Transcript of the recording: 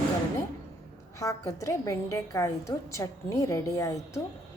ಒಗ್ಗರಣೆ ಹಾಕಿದ್ರೆ ಬೆಂಡೆಕಾಯಿದು ಚಟ್ನಿ ರೆಡಿ ಆಯಿತು.